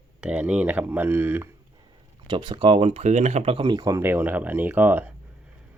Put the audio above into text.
แต่นี่นะครับมัน จบสกอร์บนพื้นนะครับ แล้วก็มีความเร็วนะครับ อันนี้ก็